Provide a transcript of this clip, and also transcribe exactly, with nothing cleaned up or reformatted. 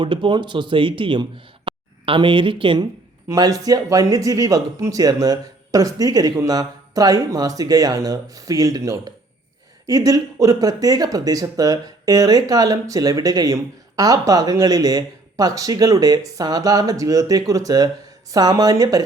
Audubon സൊസൈറ്റിയും American മത്സ്യ വന്യജീവി വകുപ്പും ചേർന്ന് പ്രസിദ്ധീകരിക്കുന്ന ത്രൈമാസികയാണ് ഫീൽഡ് not. ഇതിൽ ഒരു പ്രത്യേക പ്രദേശത്ത് ഏറെക്കാലം ചിലവിടുകയും ആ ഭാഗങ്ങളിലെ പക്ഷികളുടെ സാധാരണ ജീവിതത്തെക്കുറിച്ച് സാമാന്യ.